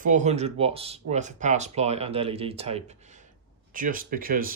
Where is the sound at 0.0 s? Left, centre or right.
Centre.